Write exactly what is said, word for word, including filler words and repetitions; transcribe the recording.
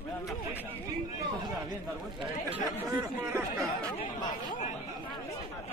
Esto se da bien, dar vueltas.